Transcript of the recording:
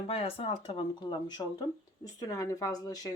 Bayağısını alt tabanı kullanmış oldum. Üstüne hani fazla şey.